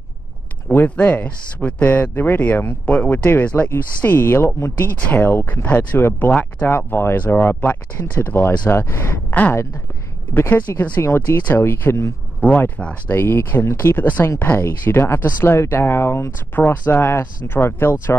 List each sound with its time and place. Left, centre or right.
0.7 s speech: left
5.0 s speech: left
9.3 s speech: left
10.3 s speech: left
12.4 s speech: left
13.1 s speech: left